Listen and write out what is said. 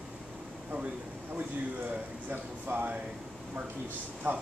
How would you exemplify Markquis' tough